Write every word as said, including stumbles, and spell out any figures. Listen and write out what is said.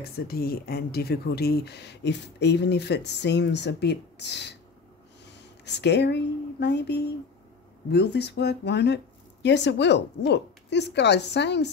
Complexity and difficulty, if even if it seems a bit scary, maybe. Will this work? Won't it? Yes, it will. Look, this guy's saying